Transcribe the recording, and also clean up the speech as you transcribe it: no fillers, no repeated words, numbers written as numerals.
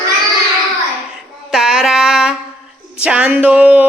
તારા, ચાંદો.